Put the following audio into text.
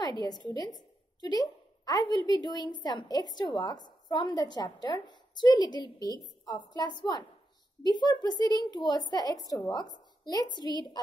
My dear students, today I will be doing some extra works from the chapter Three Little Pigs of class 1. Before proceeding towards the extra works, let's read a